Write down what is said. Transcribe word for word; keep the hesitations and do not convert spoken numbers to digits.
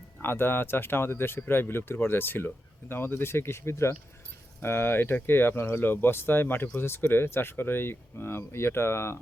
আদা চাষটা আমাদের দেশে প্রায় বিলুপ্তির পর্যায়ে ছিল, কিন্তু আমাদের দেশে কৃষিবিদরা এটাকে আপনার হলো বস্তায় মাটি প্রসেস করে চাষ করার এই ইয়েটা।